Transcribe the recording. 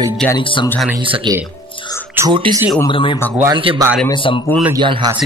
वैज्ञानिक समझा नहीं सके। छोटी सी उम्र में भगवान के बारे में संपूर्ण ज्ञान हासिल।